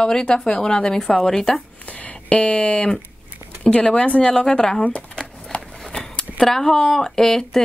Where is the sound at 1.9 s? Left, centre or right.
Left.